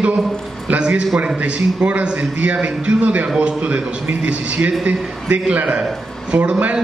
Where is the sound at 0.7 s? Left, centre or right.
Right.